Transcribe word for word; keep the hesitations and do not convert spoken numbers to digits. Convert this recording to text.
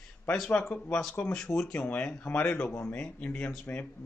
Price Vasco मशहूर क्यों है हमारे लोगों में, इंडियंस में?